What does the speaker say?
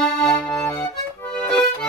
(no speech)